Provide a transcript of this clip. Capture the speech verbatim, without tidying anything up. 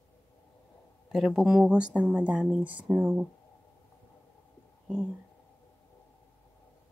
Pero bumuhos ng madaming snow. Ayan.